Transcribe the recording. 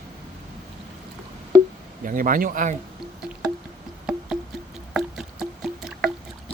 Jange banyok air.